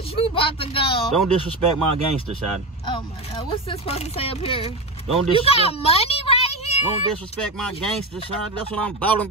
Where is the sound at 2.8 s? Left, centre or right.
Centre.